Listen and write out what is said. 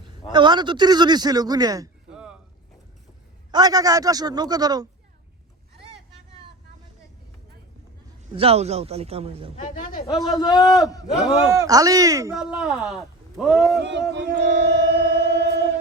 ওখানে তো 30 জনই ছিল গুনে। আয় কাকা, এটা আসো, নৌকা ধরো। যাও যাও, তাহলে কামে যাও। আলী।